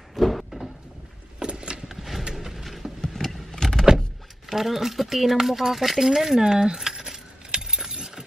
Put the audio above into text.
Parang ang puti ng mukha ko tingnan na.